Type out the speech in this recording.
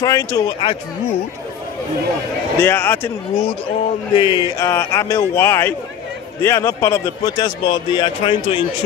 Trying to act rude. They are acting rude on the army wife. They are not part of the protest, but they are trying to intrude.